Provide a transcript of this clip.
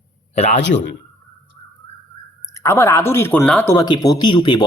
রাজন, আমার আদরের কন্যা তোমাকে পতিরূপে।